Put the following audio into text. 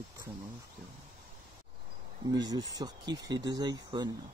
Très moche, quoi. Mais je surkiffe les deux iPhones.